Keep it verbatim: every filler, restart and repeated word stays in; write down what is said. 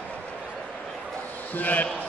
Set.